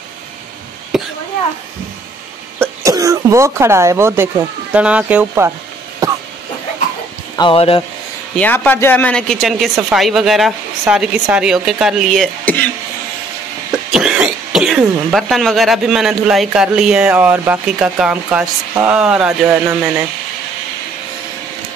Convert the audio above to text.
वो खड़ा है, वो देखें तना के ऊपर। और यहाँ पर जो है मैंने किचन की सफाई वगैरह सारी की सारी ओके कर ली है, बर्तन वगैरह भी मैंने धुलाई कर ली है और बाकी का काम काज सारा जो है ना मैंने।